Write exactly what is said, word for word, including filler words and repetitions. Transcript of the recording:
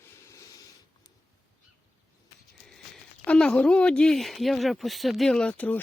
А на городі я вже посадила трошки.